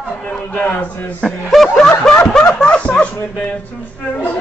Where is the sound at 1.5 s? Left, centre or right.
Centre.